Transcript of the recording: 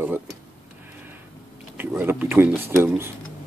Of it. Get right up between the stems.